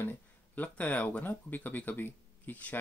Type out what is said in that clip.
लगता है होगा ना आपको भी कभी कभी कि शायद।